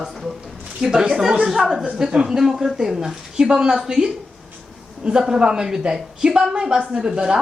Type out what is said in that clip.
Хіба є ця держава демокративна? Хіба вона стоїть за правами людей? Хіба ми вас не вибирали?